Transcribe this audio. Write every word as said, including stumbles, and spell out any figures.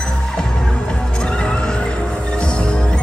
(no speech)